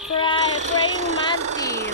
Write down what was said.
Praying mantis.